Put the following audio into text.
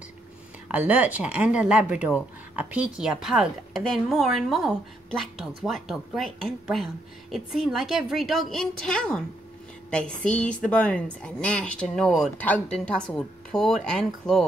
A lurcher and a Labrador, a peaky, a pug, and then more and more. Black dogs, white dogs, grey and brown. It seemed like every dog in town. They seized the bones and gnashed and gnawed, tugged and tussled, pawed and clawed.